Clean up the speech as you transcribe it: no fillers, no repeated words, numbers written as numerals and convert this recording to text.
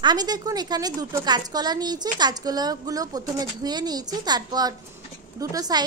আমি দেখুন এখানে দুটো কাঁচকলা নিয়েছি, কাঁচকলাগুলো প্রথমে ধুয়ে নিয়েছি, তারপর দুটো সাইড।